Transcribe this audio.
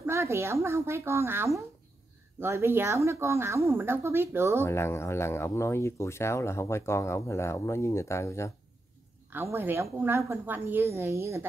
Đó thì ổng nó không phải con ổng. Rồi bây giờ ổng nói con ổng mình đâu có biết được. Hồi lần ổng nói với cô Sáu là không phải con ổng hay là ổng nói với người ta cô Sáu? Ổng thì ổng cũng nói khoanh khoanh với người ta.